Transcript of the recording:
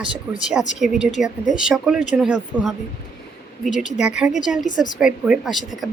আশা করছি আজকের ভিডিওটি আপনাদের সকলের জন্য হেল্পফুল হবে। ভিডিওটি দেখার আগে চ্যানেলটি সাবস্ক্রাইব করে পাশে থাকা।